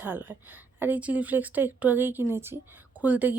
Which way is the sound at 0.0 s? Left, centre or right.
Centre.